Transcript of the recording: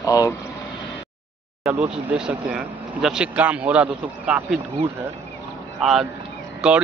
और दोस्तों देख सकते हैं जब से काम हो रहा है दोस्तों काफ़ी धूल है। आज।